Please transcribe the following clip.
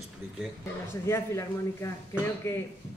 Explique. La Sociedad Filarmónica creo que